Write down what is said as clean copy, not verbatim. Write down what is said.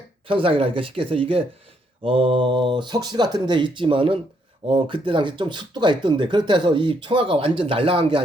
현상이라니까 쉽게 해서 이게 석실 같은 데 있지만은 그때 당시 좀 습도가 있던데, 그렇다 해서 이 청화가 완전 날라간 게.